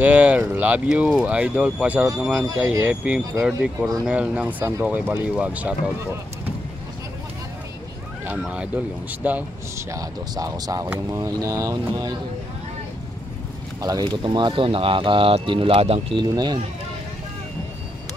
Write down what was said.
Sir, love you, idol. Pa-shoutout naman kay Heping Ferdy Coronel ng San Roque Baliwag. Shoutout po. Yan mga idol, yung isda. Oh. Masyado, sako-sako yung mga inahon mga idol. Palagay ko ito mga to, nakakatinuladang kilo na yan.